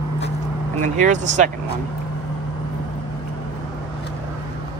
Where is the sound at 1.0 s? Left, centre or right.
Centre.